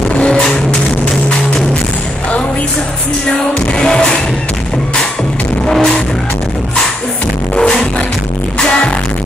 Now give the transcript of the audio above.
Always up to no good.